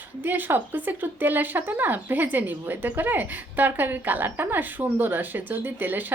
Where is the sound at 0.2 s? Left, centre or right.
Right.